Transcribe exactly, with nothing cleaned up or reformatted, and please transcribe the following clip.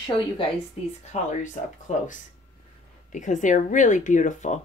Show you guys these colors up close because they're really beautiful.